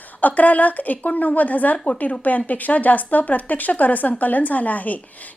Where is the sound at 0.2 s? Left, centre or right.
Left.